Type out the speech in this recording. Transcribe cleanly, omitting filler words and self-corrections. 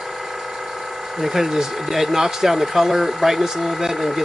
And it kind of just, it knocks down the color brightness a little bit and gives